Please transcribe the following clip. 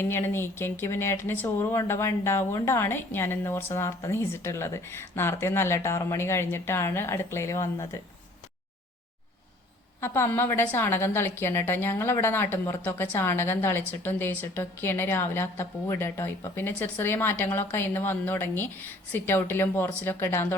തന്നെയാണ് നീക്കുക. എനിക്ക് പിന്നെ ഏട്ടന് ചോറ് കൊണ്ടുപോകാൻ ഉണ്ടാവുകൊണ്ടാണ് ഞാനിന്ന് കുറച്ച് നേരത്തെ നീച്ചിട്ടുള്ളത്. നേരത്തെ നല്ല കേട്ടോ, 6 മണി കഴിഞ്ഞിട്ടാണ് അടുക്കളയിൽ വന്നത്. അപ്പം അമ്മ ഇവിടെ ചാണകം തളിക്കുകയാണ് കേട്ടോ. ഞങ്ങളിവിടെ നാട്ടിൻപുറത്തൊക്കെ ചാണകം തളിച്ചിട്ടും തേച്ചിട്ടൊക്കെയാണ് രാവിലെ അത്തപ്പൂ ഇടുക കേട്ടോ. ഇപ്പം പിന്നെ ചെറിയ ചെറിയ മാറ്റങ്ങളൊക്കെ ഇന്ന് വന്നു തുടങ്ങി. സിറ്റ് ഔട്ടിലും പോർച്ചിലൊക്കെ ഇടാൻ.